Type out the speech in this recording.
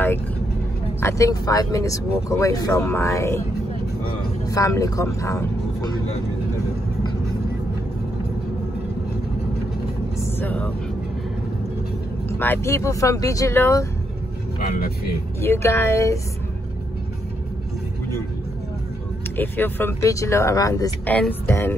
Like, I think 5 minutes walk away from my family compound. So, my people from Bijilo, you guys, if you're from Bijilo around this ends, then